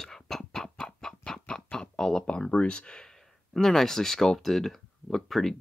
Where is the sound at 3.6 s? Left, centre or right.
Centre.